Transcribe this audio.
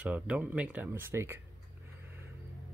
So don't make that mistake.